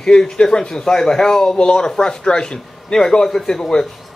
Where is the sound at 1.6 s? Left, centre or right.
Left.